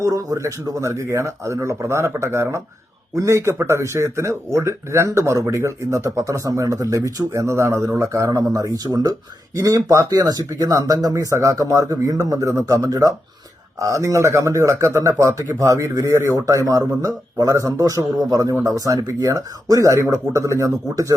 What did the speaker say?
പൂർവ്വം 1 ലക്ഷം രൂപ നൽകുകയാണ്. അതിനുള്ള പ്രധാനപ്പെട്ട കാരണം ഉന്നയിക്കപ്പെട്ട വിഷയത്തിന് രണ്ട് മറുപടികൾ ഇന്നത്തെ പത്രസമ്മേളനത്തിൽ ലഭിച്ചു എന്നതാണ് അതിനുള്ള കാരണമെന്ന് അറിയിച്ചുകൊണ്ട് ഇനിയും പാർട്ടിയെ നശിപ്പിക്കുന്ന അന്തംകമ്മി സഖാക്കന്മാർക്ക് വീണ്ടും വന്നിരുന്ന് കമന്റ് ഇടാം. നിങ്ങളുടെ കമന്റുകളൊക്കെ തന്നെ പാർട്ടിക്ക് ഭാവിയിൽ വിലയേറിയ വോട്ടായി മാറുമെന്ന് വളരെ സന്തോഷപൂർവ്വം പറഞ്ഞുകൊണ്ട് അവസാനിപ്പിക്കുകയാണ്. ഒരു കാര്യം കൂടെ കൂട്ടത്തിൽ ഞാൻ ഒന്ന് കൂട്ടിച്ചേർത്ത്.